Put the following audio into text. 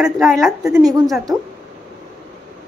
करत राहिलात तर ते निघून जातो.